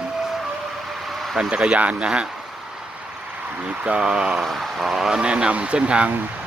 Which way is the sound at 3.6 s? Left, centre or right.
Right.